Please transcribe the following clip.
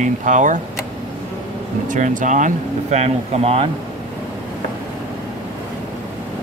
Power. When it turns on, the fan will come on.